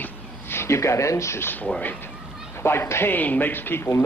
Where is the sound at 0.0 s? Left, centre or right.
Left.